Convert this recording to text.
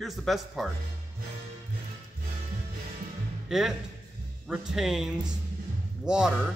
Here's the best part. It retains water.